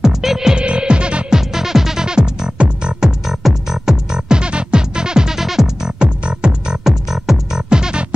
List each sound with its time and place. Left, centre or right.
0.0 s music: centre
0.6 s music: right
1.3 s music: centre
5.9 s music: right
6.8 s music: centre
7.7 s music: right